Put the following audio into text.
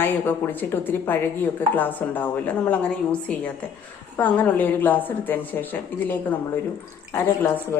ചായയൊക്കെ കുടിച്ചിട്ട് ഒത്തിരി പഴകിയൊക്കെ ഗ്ലാസ് ഉണ്ടാവുമല്ലോ, നമ്മളങ്ങനെ യൂസ് ചെയ്യാത്ത. അപ്പോൾ അങ്ങനെയുള്ള ഒരു ഗ്ലാസ് എടുത്തതിന് ശേഷം ഇതിലേക്ക് നമ്മളൊരു അര ഗ്ലാസ്.